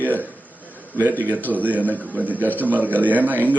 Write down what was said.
வேட்டி கட்டுறது எனக்கு கொஞ்சம் கஷ்டமா இருக்காது. ஏன்னா எங்க